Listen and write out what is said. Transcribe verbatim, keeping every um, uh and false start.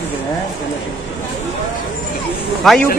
भाई यूपी।